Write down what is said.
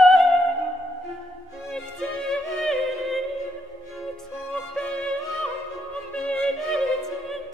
Ecce enim ex hoc beatum benedicente.